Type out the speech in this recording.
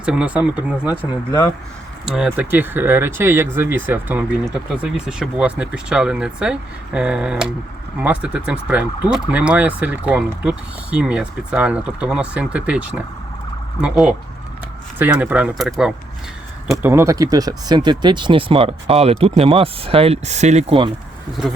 Це воно саме предназначене для таких речей, як завіси автомобільні. Тобто завіси, щоб у вас не піщали, не цей, мастити цим спреєм. Тут немає силікону, тут хімія спеціальна, тобто воно синтетичне. Ну о, це я неправильно переклав. Тобто воно так і пише: синтетичний смарт, але тут нема силікону. Зрозуміло?